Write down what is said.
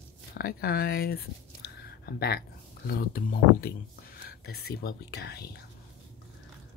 Hi guys, I'm back. A little demolding. Let's see what we got here.